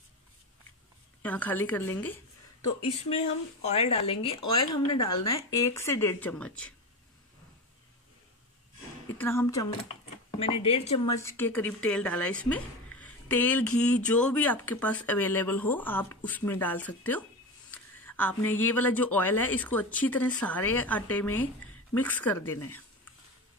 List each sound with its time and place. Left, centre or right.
1.2 s speech: centre
2.8 s speech: centre
9.2 s speech: centre